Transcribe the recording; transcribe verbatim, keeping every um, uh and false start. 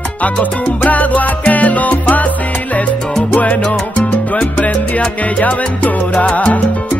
Acostumbrado a que lo fácil es lo bueno, yo emprendí aquella aventura.